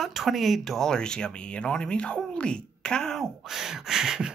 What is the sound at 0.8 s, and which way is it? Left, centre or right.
Speech, centre.